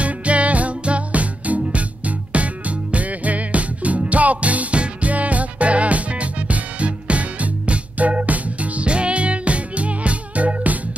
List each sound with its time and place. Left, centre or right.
0.0 s music: right